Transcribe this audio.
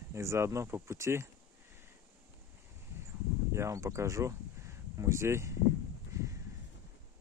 И заодно по пути я вам покажу музей.